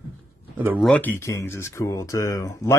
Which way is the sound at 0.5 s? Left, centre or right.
Centre.